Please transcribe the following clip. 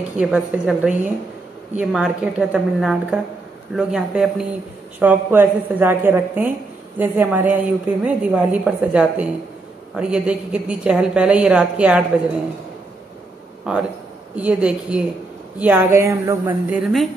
देखिए बसें चल रही हैं। ये मार्केट है तमिलनाडु का। लोग यहाँ पे अपनी शॉप को ऐसे सजा के रखते हैं जैसे हमारे यहाँ यूपी में दिवाली पर सजाते हैं। और ये देखिए कितनी चहल पहल है। ये रात के 8 बज रहे हैं। और ये देखिए ये आ गए हम लोग मंदिर में।